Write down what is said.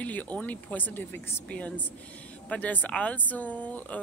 Really only positive experience. But there's also